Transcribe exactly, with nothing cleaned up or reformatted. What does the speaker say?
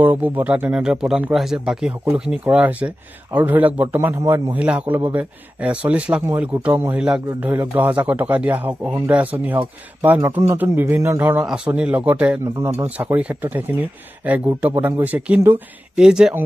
গৌৰৱো বঁটা তেনেদৰে প্ৰদান কৰা হৈছে, বাকী সকলোখিনি কৰা হৈছে। আৰু ধৰি লওক বৰ্তমান সময়ত মহিলাসকলৰ বাবে চল্লিছ লাখ মহিলা গোটৰ মহিলাক ধৰি লওক দহ হাজাৰকৈ টকা দিয়া হওক, অৰুণোদয় আঁচনি হওক বা নতুন নতুন বিভিন্ন ধৰণৰ আঁচনিৰ লগতে নতুন নতুন চাকৰিৰ ক্ষেত্ৰত সেইখিনি গুৰুত্ব প্ৰদান কৰিছে। কিন্তু এই যে।